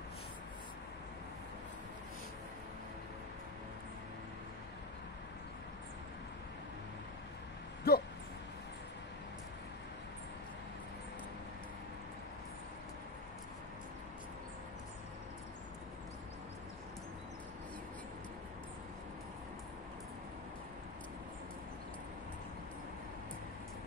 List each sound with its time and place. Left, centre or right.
7.9 s dog: left